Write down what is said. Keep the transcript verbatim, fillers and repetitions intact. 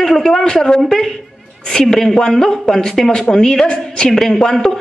Es lo que vamos a romper, siempre en cuando, cuando estemos unidas, siempre en cuando.